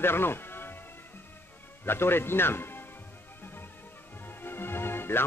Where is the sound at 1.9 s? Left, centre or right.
Left.